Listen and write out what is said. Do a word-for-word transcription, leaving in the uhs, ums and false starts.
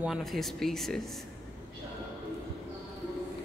One of his pieces.